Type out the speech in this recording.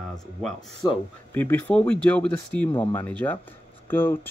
As well. So before we deal with the Steam ROM Manager, let's go